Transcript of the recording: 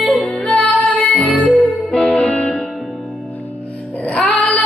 Love you. And I